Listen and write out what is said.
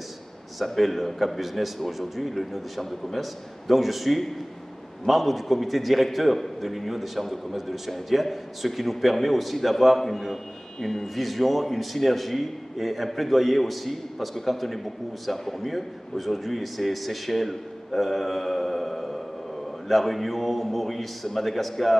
Ça s'appelle Cap Business aujourd'hui, l'Union des chambres de commerce. Donc je suis membre du comité directeur de l'Union des chambres de commerce de l'océan Indien, ce qui nous permet aussi d'avoir une vision, une synergie et un plaidoyer aussi, parce que quand on est beaucoup, c'est encore mieux. Aujourd'hui, c'est Seychelles, La Réunion, Maurice, Madagascar,